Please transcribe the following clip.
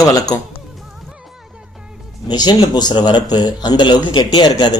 வழக்கம். மிஷின்ல பூசுற வரப்பு அந்த அளவுக்கு கெட்டியா இருக்காது.